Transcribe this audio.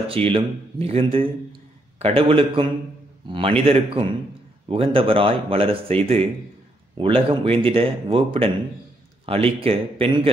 வளர்ச்சியிலும் மிகுந்து கடவுளுக்கும் மனிதருக்கும் உகந்தவராய் வளரச் செய்து உலகம் உயர்ந்திட உவப்புடன் அளிக்க பெண்கள்.